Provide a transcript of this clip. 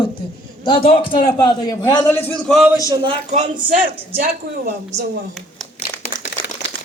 До доктора пана Євгена Літвінковича на концерт. Дякую вам за увагу.